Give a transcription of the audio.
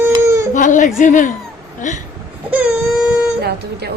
ভাল লাগছে না। না, তুমি।